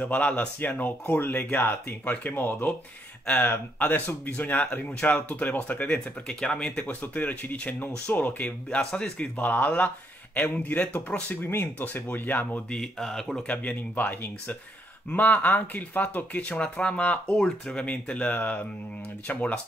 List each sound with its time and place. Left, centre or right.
0.0 s speech: left
6.2 s speech: centre
7.0 s speech: left
8.6 s speech: centre
9.4 s speech: left
11.5 s speech: left
12.6 s speech: centre
13.4 s speech: left